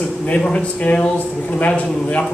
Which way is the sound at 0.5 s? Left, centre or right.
Left.